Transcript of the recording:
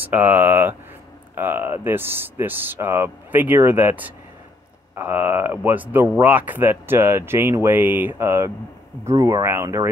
This figure that was the rock that Janeway grew around, or